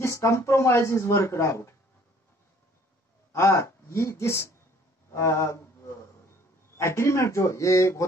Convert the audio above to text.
This compromise is worked out और ये this agreement जो ये।